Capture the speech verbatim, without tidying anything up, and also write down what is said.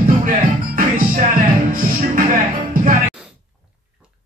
Do that, fish shot at, shoot back. Gotta.